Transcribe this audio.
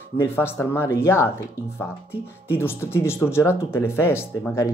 nel far star male gli altri. Infatti ti distruggerà tutte le feste, magari.